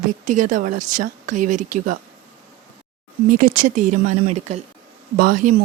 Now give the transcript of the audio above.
വ്യക്തിഗത വളർച്ച കൈവരിക്കുക. മികച്ച തീരുമാനമെടുക്കൽ. ബാഹ്യ.